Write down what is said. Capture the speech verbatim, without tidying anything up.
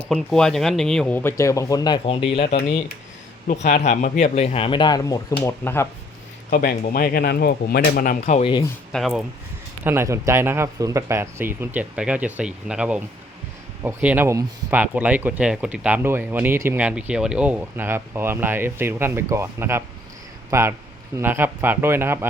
คนกลัวอย่างนั้นอย่างนี้โอ้โหไปเจอบางคนได้ของดีแล้วตอนนี้ ลูกค้าถามมาเพียบเลยหาไม่ได้แล้วหมดคือหมดนะครับ เขาแบ่งผมให้แค่นั้นเพราะว่าผมไม่ได้มานำเข้าเองนะครับผมท่านไหนสนใจนะครับ ศูนย์ แปด แปด สี่ ศูนย์ เจ็ด แปด เก้า เจ็ด สี่ นะครับผม โอเคนะผมฝากกดไลค์กดแชร์กดติดตามด้วย วันนี้ทีมงาน พี เค Audio นะครับขออำลา FC ทุกท่านไปก่อนนะครับ ฝากนะครับฝากด้วยนะครับ